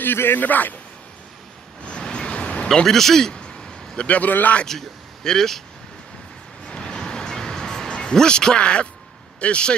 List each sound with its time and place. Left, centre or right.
0.0 s speech: left
1.9 s a sound: centre
4.2 s speech: left
4.6 s speech: centre
6.7 s music: centre
9.4 s speech: left